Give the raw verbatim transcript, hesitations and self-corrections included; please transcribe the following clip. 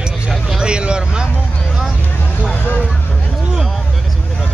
Y lo armamos.